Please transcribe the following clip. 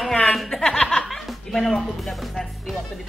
Gimana waktu Bunda bersaksi waktu di